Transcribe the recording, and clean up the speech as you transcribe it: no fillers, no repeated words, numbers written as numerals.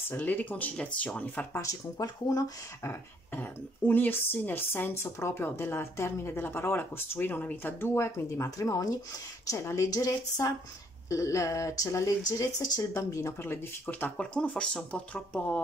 Le riconciliazioni, far pace con qualcuno, unirsi nel senso proprio del termine della parola, costruire una vita a due, quindi matrimoni. C'è la leggerezza, c'è la leggerezza e c'è il bambino per le difficoltà. Qualcuno forse è un po' troppo.